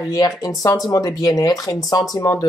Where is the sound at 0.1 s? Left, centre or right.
Left.